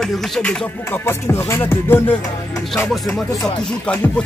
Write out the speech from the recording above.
De riches des gens pourquoi? Parce qu'ils n'ont rien à te donner. Le charbon c'est maintenant ça toujours calibre.